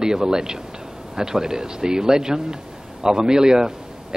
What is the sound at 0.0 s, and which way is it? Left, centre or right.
Speech, right.